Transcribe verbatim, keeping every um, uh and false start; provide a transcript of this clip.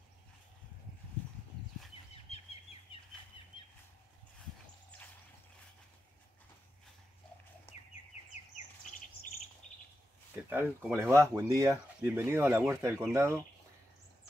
¿Qué tal? ¿Cómo les va? Buen día. Bienvenido a la Huerta del Condado.